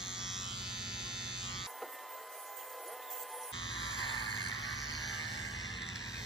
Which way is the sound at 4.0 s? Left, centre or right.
Centre.